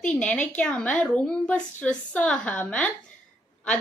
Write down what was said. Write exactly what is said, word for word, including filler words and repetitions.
நினைக்காம, ரொம்ப ஸ்ட்ரெஸ் ஆகாம.